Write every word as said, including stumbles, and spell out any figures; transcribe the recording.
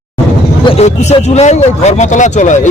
একুশে জুলাই এই ধর্মতলা চলা।